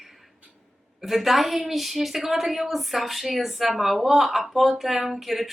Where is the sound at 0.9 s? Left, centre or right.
Centre.